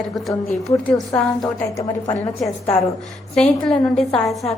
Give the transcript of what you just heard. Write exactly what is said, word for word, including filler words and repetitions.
పెరుగుతుంది. పూర్తి ఉత్సాహంతో అయితే మరి పనులు చేస్తారు. స్నేహితుల నుండి సహాయ.